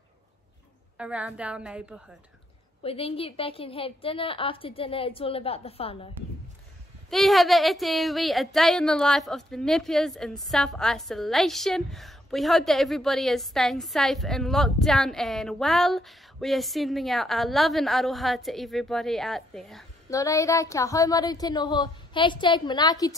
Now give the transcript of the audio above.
Around our neighbourhood. We then get back and have dinner. After dinner, it's all about the whānau. There you have it, e te iwi, a day in the life of the Napiers in self-isolation. We hope that everybody is staying safe in lockdown and well. We are sending out our love and aroha to everybody out there. Nō reira, kia haumaru te noho, hashtag manaaki.